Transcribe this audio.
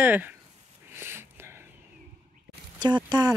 Cho ta.